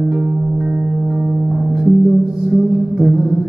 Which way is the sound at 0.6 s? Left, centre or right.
Centre.